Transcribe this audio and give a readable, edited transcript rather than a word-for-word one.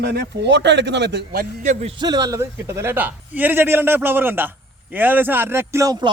തന്നെ ഫോട്ടോ എടുക്കുന്ന സമയത്ത് വലിയ വിഷ്വൽ നല്ലത് കിട്ടത്തില്ല കേട്ടാ. ഈ ഒരു ചെടിയിലുണ്ടായ ഫ്ലവർ കണ്ടാ ഏകദേശം 1/2 കിലോ.